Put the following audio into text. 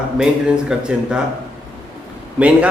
Maintenance ఖర్చు ఎంత, మెయిన్గా.